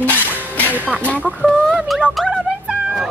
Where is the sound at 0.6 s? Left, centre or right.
Right.